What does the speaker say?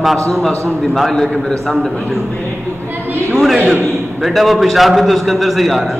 मासूम मासूम दिमाग लेके मेरे सामने बैठे हो, क्यों नहीं डूबे बेटा? वो पेशाब भी तो उसके अंदर से ही आ रहा है।